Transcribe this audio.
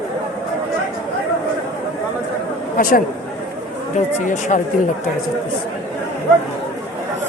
আসেন, এটা হচ্ছে গিয়ে 3.5 লাখ টাকা চাচ্ছিস।